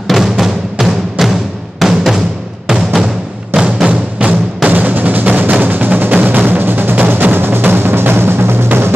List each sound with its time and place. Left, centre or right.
0.1 s music: centre
3.8 s music: right
4.6 s music: right
7.3 s music: right